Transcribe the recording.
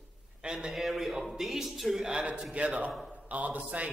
and the area of these two added together are the same.